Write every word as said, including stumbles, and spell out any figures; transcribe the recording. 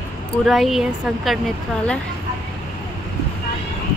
पूरा ही है शंकर नेत्रालय।